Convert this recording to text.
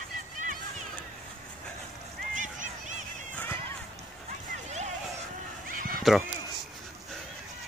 Otro.